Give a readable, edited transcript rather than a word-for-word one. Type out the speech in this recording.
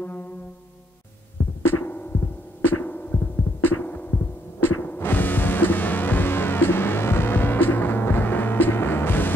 (no speech)